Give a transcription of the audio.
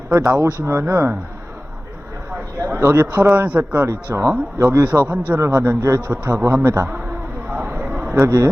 여기 나오시면은 여기 파란 색깔 있죠? 여기서 환전을 하는 게 좋다고 합니다. 여기.